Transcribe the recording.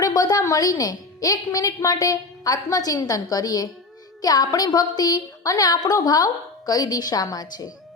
આપણે બધા મળીને એક મિનિટ માટે આત્મચિંતન કરીએ કે આપણી ભક્તિ અને આપણો ભાવ કઈ દિશામાં છે.